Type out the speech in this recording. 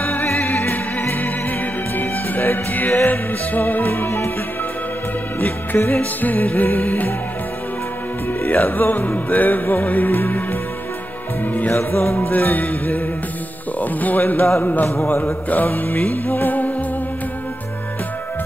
Vivir, ni sé quién soy, ni qué seré, ni a dónde voy, ni a dónde iré, como el álamo al camino.